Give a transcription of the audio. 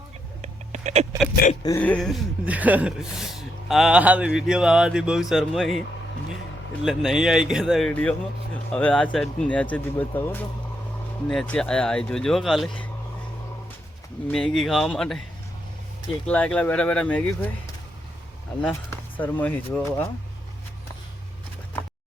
આ હાલ વિડીયો આવવાથી બહુ શરમાઈ, એટલે નહીં આવી ગયા હતા વિડીયોમાં. હવે આ સાઈડ નીચેથી બતાવો તો નીચે આયા આવી જોજો. કાલે મેગી ખાવા માટે એકલા એકલા બેઠા બેઠા મેગી ખાઈ અને શરમાઈ જો. આ.